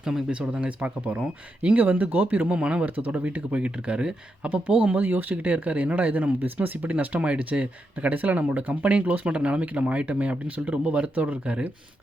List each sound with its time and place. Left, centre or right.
0.0 s speech: centre
0.3 s speech: right
0.9 s speech: right
2.8 s speech: right
4.4 s speech: right